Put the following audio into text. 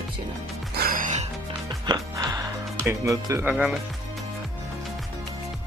No te hagan.